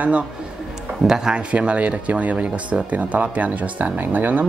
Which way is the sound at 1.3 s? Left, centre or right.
Right.